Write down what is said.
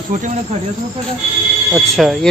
छोटे वाला 150 रुपये का। अच्छा, ये।